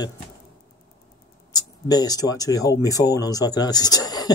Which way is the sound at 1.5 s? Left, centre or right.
Centre.